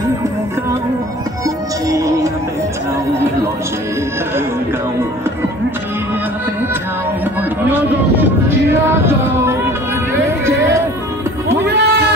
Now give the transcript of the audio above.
Nyob zoo tsiab rau peb tsev.